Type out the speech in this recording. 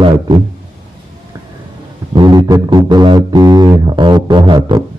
Lagi nuli den kumpulake apa hatab.